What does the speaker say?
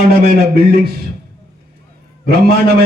బ్రహ్మాండమైన బిల్డింగ్స్, బ్రహ్మాండమైన.